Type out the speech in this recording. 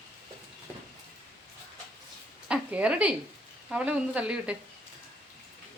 ആ കേറടി, അവളെ ഒന്ന് തള്ളി വിട്ടെ.